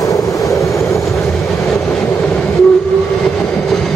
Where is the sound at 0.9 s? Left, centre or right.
Left.